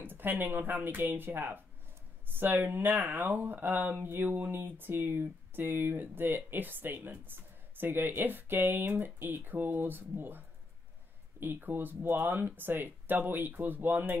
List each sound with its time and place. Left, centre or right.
0.0 s speech: right